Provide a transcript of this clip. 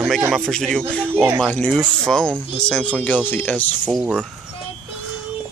I'm making my first video on my new phone, the Samsung Galaxy S4.